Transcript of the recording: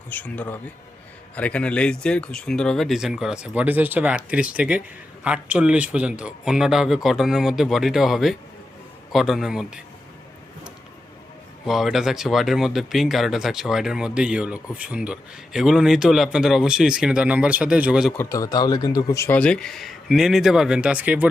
খুব সুন্দরভাবে। আর এখানে লেস দিয়ে খুব সুন্দরভাবে ডিজাইন করা আছে। বডি সাইজটা হবে 38 থেকে 48 পর্যন্ত। অন্যটা হবে কটনের মধ্যে, বডিটাও হবে কটনের মধ্যে। ওয়াও, এটা থাকছে হোয়াইটের মধ্যে পিঙ্ক, আর এটা থাকছে হোয়াইটের মধ্যে ইয়েলো। খুব সুন্দর। এগুলো নিতে হলে আপনাদের অবশ্যই স্ক্রিনে দেওয়ার নাম্বারের সাথে যোগাযোগ করতে হবে, তাহলে কিন্তু খুব সহজেই নিয়ে নিতে পারবেন। তো আজকে এই।